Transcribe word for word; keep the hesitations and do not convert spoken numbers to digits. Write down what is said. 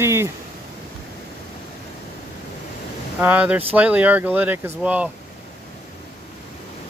See, uh, they're slightly argillitic as well.